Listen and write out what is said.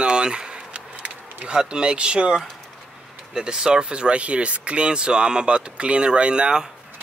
On, you have to make sure that the surface right here is clean, so I'm about to clean it right now.